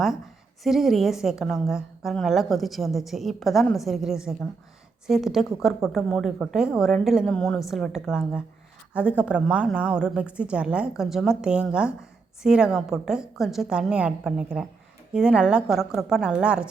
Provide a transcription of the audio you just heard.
சிறுகீரையை சேர்க்கணுங்க. பாருங்கள், நல்லா கொதிச்சு வந்துச்சு. இப்போ தான் நம்ம சிறுகீரையை சேர்க்கணும். சேர்த்துட்டு குக்கர் போட்டு மூடி போட்டு ஒரு 2லேருந்து 3 விசில் விட்டுக்கலாங்க. அதுக்கப்புறமா நான் ஒரு மிக்ஸி ஜாரில் கொஞ்சமாக தேங்காய், சீரகம் போட்டு கொஞ்சம் தண்ணி ஆட் பண்ணிக்கிறேன். இது நல்லா கொர கொரப்பாக நல்லா அரைச்சி.